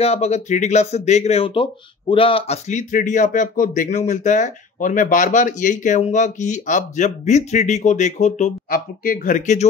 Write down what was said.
आप अगर 3D glass से देख रहे हो तो पूरा असली 3D यहाँ पे आपको देखने को मिलता है। और मैं बार बार यही कहूंगा कि आप जब भी 3D को देखो तो आपके घर के जो